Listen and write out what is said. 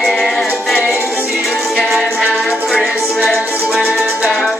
And things you can have Christmas without.